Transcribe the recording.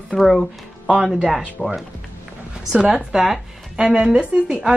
Through on the dashboard. So that's that. And then this is the